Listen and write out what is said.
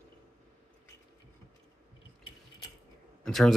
In terms